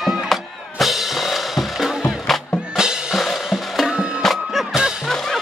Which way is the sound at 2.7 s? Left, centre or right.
Centre.